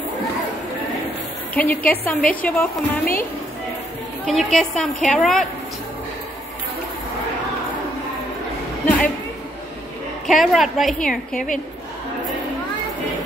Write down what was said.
Can you get some vegetable for mommy? Can you get some carrot? No, carrot right here, Kevin.